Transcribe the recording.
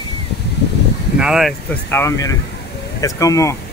Nada de esto estaba, miren. Es como